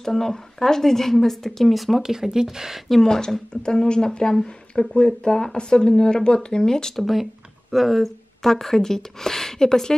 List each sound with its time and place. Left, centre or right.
0.0 s speech: centre
2.9 s speech: centre
7.0 s speech: centre